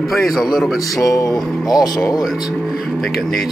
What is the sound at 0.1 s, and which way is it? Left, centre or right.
Speech, centre.